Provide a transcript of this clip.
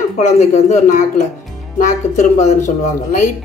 குழந்தைக்கு வந்து ஒரு நாக்கு திரும்பாதுன்னு சொல்லுவாங்க.